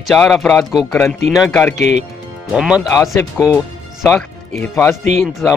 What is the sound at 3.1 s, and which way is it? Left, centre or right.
Speech, centre.